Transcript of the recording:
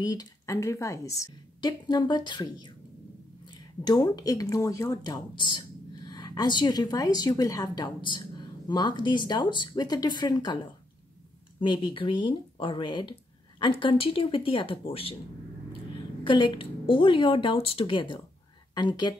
Read and revise. Tip number 3. Don't ignore your doubts. As you revise, you will have doubts. Mark these doubts with a different color, maybe green or red, and continue with the other portion. Collect all your doubts together and get